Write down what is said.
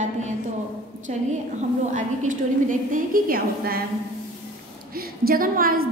हैं। तो चलिए हम लोग आगे की स्टोरी में देखते हैं कि क्या होता है। Jagan was.